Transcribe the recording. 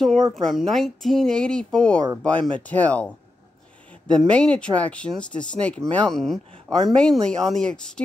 Tour from 1984 by Mattel. The main attractions to Snake Mountain are mainly on the exterior.